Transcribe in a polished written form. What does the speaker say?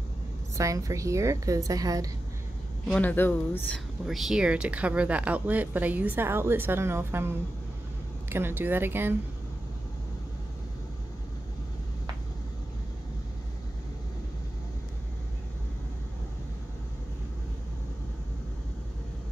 Sign for here, because I had one of those over here to cover that outlet, but I use that outlet, so I don't know if I'm gonna do that again.